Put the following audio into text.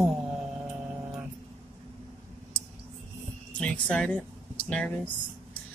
Are you excited? Nervous?